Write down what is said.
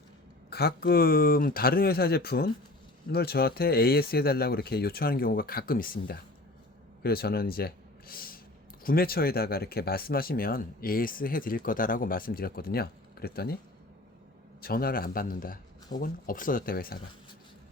가끔 다른 회사 제품을 저한테 AS 해달라고 이렇게 요청하는 경우가 가끔 있습니다. 그래서 저는 이제 구매처에다가 이렇게 말씀하시면 AS 해드릴 거다라고 말씀드렸거든요. 그랬더니 전화를 안 받는다, 혹은 없어졌다 회사가.